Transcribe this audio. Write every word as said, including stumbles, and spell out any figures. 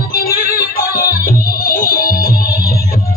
না করে।